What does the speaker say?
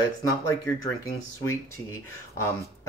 It's not like you're drinking sweet tea.